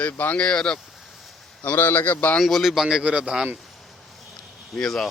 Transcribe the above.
এই বাঙে আমরা এলাকায় বাং বলি, বাঙে করে ধান নিয়ে যাওয়া।